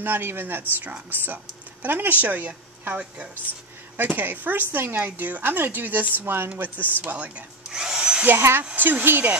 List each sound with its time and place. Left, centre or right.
0.0 s speech: right
7.7 s speech: centre
8.4 s speech: right
8.7 s speech: right